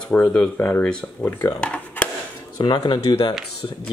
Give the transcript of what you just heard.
Where those batteries would go. So I'm not going to do that.